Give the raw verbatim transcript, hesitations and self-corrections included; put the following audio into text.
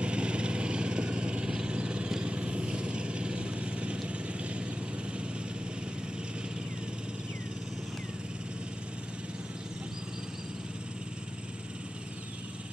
(no speech)